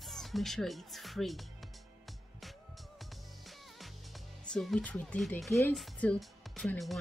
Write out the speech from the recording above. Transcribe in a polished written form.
Make sure it's free. So which we did again, still 21.